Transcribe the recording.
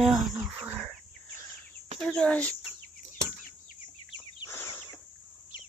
Yeah, no further. There, guys.